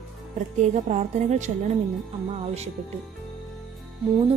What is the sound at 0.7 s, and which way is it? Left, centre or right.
Speech, right.